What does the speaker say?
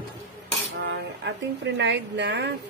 Ang ating prinaid na.